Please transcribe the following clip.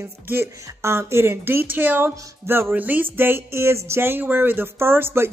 Get it in detail. The release date is January the 1st, but